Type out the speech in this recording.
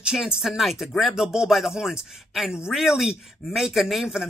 Chance tonight to grab the bull by the horns and really make a name for themselves.